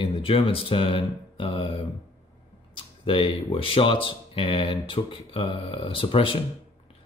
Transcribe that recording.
In the Germans' turn, they were shot and took suppression.